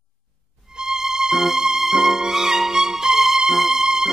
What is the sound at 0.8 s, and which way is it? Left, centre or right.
Music, centre.